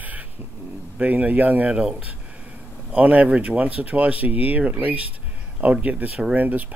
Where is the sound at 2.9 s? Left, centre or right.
Right.